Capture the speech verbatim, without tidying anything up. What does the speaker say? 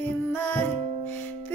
Be mine.